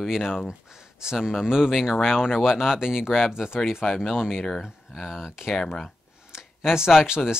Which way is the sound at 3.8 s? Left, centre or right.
Centre.